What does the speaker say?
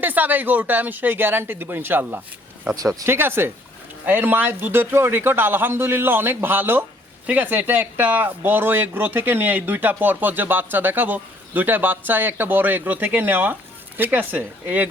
চাবে এই গরুটা, আমি সেই গ্যারান্টি দিব ইনশাআল্লাহ। আচ্ছা আচ্ছা, ঠিক আছে। এর মায়ের দুধেরও রেকর্ড আলহামদুলিল্লাহ অনেক ভালো। ঠিক আছে, এটা একটা বড় এগ্রো থেকে নিয়ে, এই দুইটা পরপর যে বাচ্চা দেখাবো, দুইটা বাচ্চাই একটা বড় এগ্রো থেকে নেওয়া। ঠিক আছে, এই।